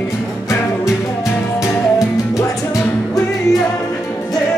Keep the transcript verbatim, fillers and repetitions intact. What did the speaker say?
Memory man, why don't we end?